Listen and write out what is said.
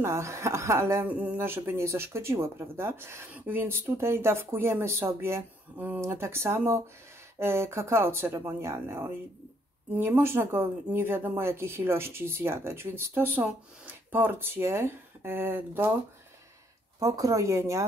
Ale no, żeby nie zaszkodziło, prawda? Więc tutaj dawkujemy sobie tak samo kakao ceremonialne. Nie można go nie wiadomo jakich ilości zjadać, więc to są porcje do pokrojenia.